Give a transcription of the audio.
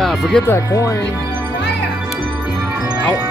Forget that coin.